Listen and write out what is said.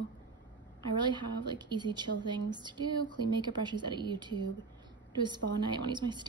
I really have like easy chill things to do, clean makeup brushes, edit YouTube, do a spa night. I want to use my